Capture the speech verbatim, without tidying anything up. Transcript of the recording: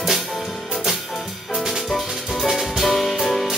(no speech)